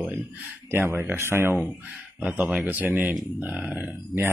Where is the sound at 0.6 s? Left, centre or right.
Right.